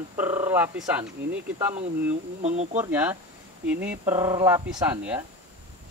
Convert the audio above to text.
Per lapisan. Ini kita mengukurnya ini per lapisan ya.